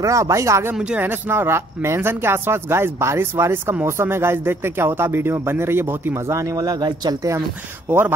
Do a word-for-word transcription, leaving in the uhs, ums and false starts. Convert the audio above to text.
भाई आगे मुझे मैंने सुना मेंशन के आसपास गाइस बारिश वारिश का मौसम है गाइस, देखते क्या होता है, वीडियो में बने रहिए, बहुत ही मजा आने वाला है गाइस। चलते हैं हम और।